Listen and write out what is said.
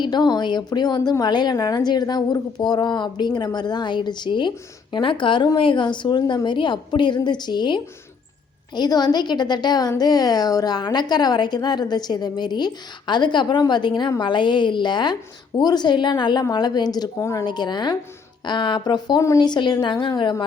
எப்படியும் வந்து மழையில் நனைஞ்சிக்கிட்டு தான் ஊருக்கு போகிறோம் அப்படிங்கிற மாதிரி தான் ஆயிடுச்சு. ஏன்னா கருமேகம் சூழ்ந்த மாரி அப்படி இருந்துச்சு. இது வந்து கிட்டத்தட்ட வந்து ஒரு அணைக்கரை வரைக்கும் தான் இருந்துச்சு இதேமாரி. அதுக்கப்புறம் பார்த்திங்கன்னா மழையே இல்லை. ஊர் சைடெலாம் நல்லா மழை பெஞ்சிருக்கும்னு நினைக்கிறேன். அப்புறம் ஃபோன் பண்ணி சொல்லியிருந்தாங்க அங்கே.